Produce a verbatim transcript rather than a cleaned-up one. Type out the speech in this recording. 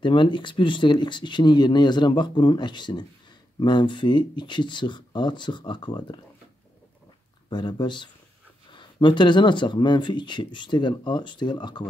Deməli, x bir üstəgəl x ikinin yerinə yazıram, bax bunun əksini. Mənfi iki çıx A çıx A kvadrat. Bərabər sıfır. Mötərizəni açaq. Mənfi iki üstəgəl A üstəgəl A kvadrat.